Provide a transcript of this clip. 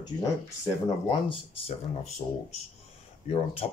You know, Seven of Wands, Seven of Swords. You're on top.